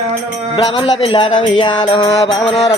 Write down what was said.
బ్రాహ్మణుల పిల్లాట వియ్యాలో బామనోర.